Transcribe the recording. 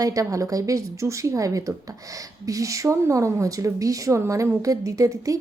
এটা ভালো খাই, বেশ জুসি হয় ভেতরটা, ভীষণ নরম হয়েছিল, ভীষণ, মানে মুখে দিতে দিতেই।